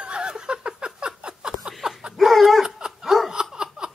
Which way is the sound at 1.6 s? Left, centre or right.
Centre.